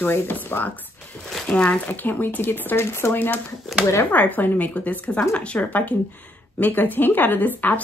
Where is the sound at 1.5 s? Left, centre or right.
Centre.